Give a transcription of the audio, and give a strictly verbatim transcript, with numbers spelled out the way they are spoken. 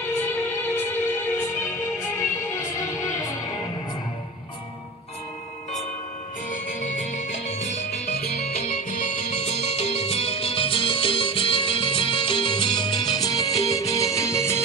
(no speech)